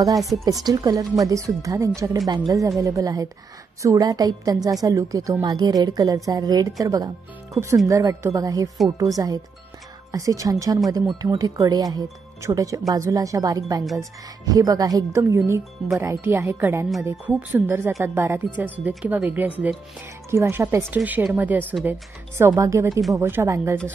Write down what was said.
बघा, असे पेस्टल कलरमध्ये सुद्धा त्यांच्याकडे बँगल्स अवेलेबल आहेत. चुडा टाईप त्यांचा असा लुक येतो, मागे रेड कलरचा. रेड तर बघा खूप सुंदर वाटतो. बघा, हे फोटोज आहेत असे छान छान मध्ये मोठे मोठे कडे आहेत, छोट्या बाजूला अशा बारीक बँगल्स. हे बघा, हे एकदम युनिक व्हरायटी आहे कड्यांमध्ये, खूप सुंदर जातात. बारातीचे असू देत किंवा वेगळे असू देत किंवा अशा पेस्टल शेडमध्ये असू देत, सौभाग्यवती भवच्या बँगल्स.